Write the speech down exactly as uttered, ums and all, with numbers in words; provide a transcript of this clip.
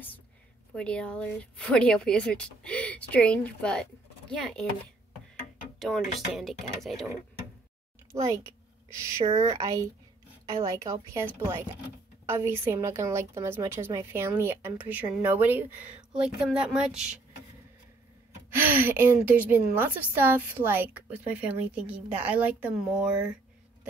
forty dollars, forty L P S, which is strange, but yeah, and don't understand it, guys. I don't, like, sure, I, I like L P S, but, like, obviously I'm not gonna like them as much as my family. I'm pretty sure nobody will like them that much. And there's been lots of stuff, like, with my family thinking that I like them more.